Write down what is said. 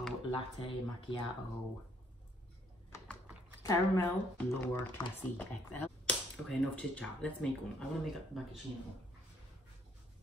Latte Macchiato Caramel L'Or Classique XL. Okay, enough chit chat. Let's make one. I want to make a macchiato.